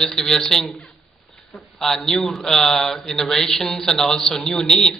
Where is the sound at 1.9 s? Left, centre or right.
Centre.